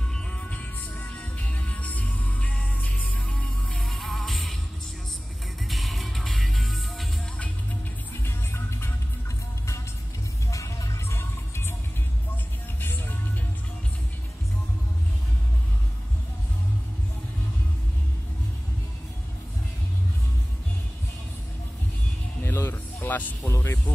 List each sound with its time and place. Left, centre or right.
0.1 s music: left
3.8 s music: centre
5.7 s music: centre
8.2 s music: left
10.5 s music: left
11.1 s music: left
22.4 s music: left
23.0 s music: left
23.4 s speech: left